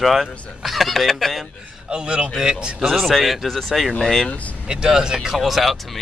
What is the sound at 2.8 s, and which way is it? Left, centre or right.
Speech, centre.